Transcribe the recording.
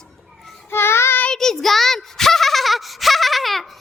Ah, it is gone.